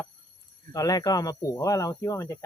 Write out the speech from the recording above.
ตอนแรกก็เอามาปลูกเพราะว่าเราคิดว่ามันจะ